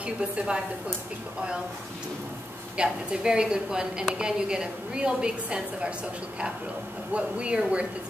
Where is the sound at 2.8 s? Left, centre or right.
Centre.